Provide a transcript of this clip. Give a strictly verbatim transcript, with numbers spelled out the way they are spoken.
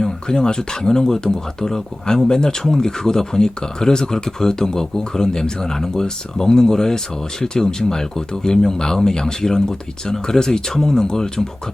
그냥 아주 당연한 거였던 것 같더라고. 아니 뭐 맨날 처먹는 게 그거다 보니까 그래서 그렇게 보였던 거고 그런 냄새가 나는 거였어. 먹는 거라 해서 실제 음식 말고도 일명 마음의 양식이라는 것도 있잖아. 그래서 이 처먹는 걸 좀 복합.